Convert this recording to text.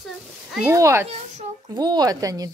Вот, вот они.